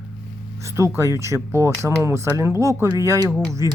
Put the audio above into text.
Стукаючи по самому салінблокові, я його.